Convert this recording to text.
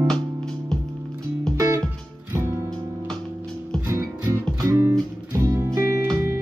(no speech)